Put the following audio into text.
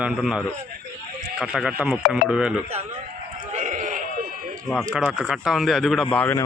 అంటున్నారు. కట్ట కట్ట 33,000. అక్కడ ఒక కట్ట ఉంది, అది కూడా బాగానే.